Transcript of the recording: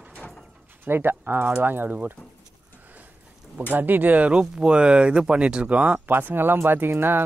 லைட்டாக. அப்படி வாங்கி அப்படி போட்டு இப்போ கட்டிட்டு ரூப் இது பண்ணிகிட்ருக்கோம். பசங்கள்லாம் பார்த்தீங்கன்னா.